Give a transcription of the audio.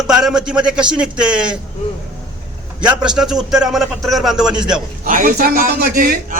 बारामतीमध्ये कशी निघते? या प्रश्नाचं उत्तर आम्हाला पत्रकार बांधवांनीच द्यावं. आपण सांगत होता की.